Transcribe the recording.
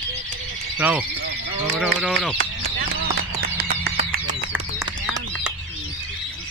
Bravo. Bravo, bravo, bravo, bravo.